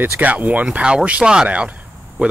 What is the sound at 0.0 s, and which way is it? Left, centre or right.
Speech, right.